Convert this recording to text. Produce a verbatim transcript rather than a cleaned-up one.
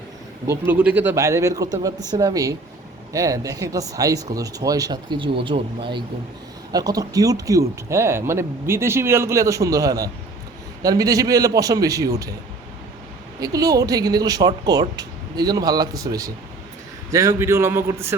গোপলুগুটিকে তো বাইরে বের করতে পারতেছি না আমি। হ্যাঁ, দেখে একটা সাইজ কত, ছয় সাত কেজি ওজন, মাই গড। আর কত কিউট কিউট। হ্যাঁ, মানে বিদেশি বিড়ালগুলো এত সুন্দর হয় না, কারণ বিদেশি বিড়ালে পশম বেশি ওঠে, এগুলো ওঠে কিন্তু এগুলো শর্ট কোট, এই জন্য ভালো লাগতেছে বেশি। যাই হোক, ভিডিও লম্বা করতেছি।